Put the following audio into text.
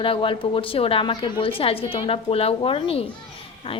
ওরা গল্প করছে, ওরা আমাকে বলছে আজকে তোমরা পোলাও করনি। আমি